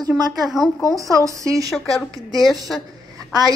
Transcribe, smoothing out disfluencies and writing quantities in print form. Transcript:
De macarrão com salsicha, eu quero que deixa aí.